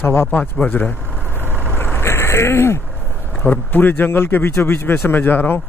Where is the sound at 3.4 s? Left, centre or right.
Left.